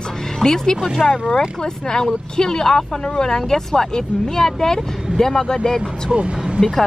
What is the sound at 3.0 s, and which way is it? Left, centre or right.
Speech, left.